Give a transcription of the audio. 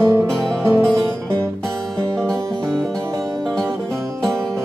(no speech)